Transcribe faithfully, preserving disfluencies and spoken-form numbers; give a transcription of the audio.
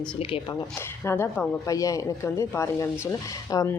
சொல்லி கேட்பாங்க. நான் தான் இப்போ அவங்க பையன், எனக்கு வந்து பாருங்க அப்படின்னு சொல்லி.